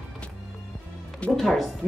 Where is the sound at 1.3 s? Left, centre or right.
Centre.